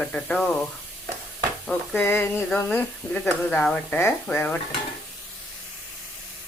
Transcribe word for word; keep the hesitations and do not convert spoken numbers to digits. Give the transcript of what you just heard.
കേട്ടോ. ഓക്കെ, ഇനി ഇതൊന്ന് ഇതിൽ കിടന്ന് ഇതാവട്ടെ, വേവട്ടെ.